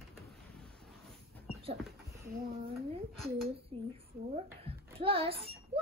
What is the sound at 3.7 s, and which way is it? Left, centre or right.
A child's voice, centre.